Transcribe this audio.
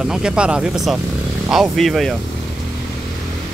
Não quer parar, viu, pessoal? Ao vivo aí, ó.